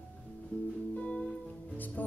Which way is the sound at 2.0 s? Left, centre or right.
Left.